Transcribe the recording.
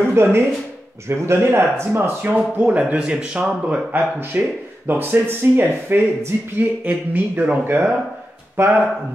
Vais vous donner la dimension pour la deuxième chambre à coucher. Donc celle-ci, elle fait 10 pieds et demi de longueur par